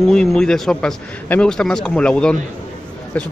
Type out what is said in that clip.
Muy, muy de sopas. A mí me gusta más como la udon. Es